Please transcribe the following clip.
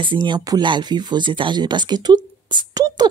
An pou l al viv Ozetazini, paske tout.